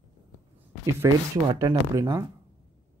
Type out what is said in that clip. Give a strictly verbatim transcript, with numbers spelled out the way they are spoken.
If fails to attend அப்படின்னா.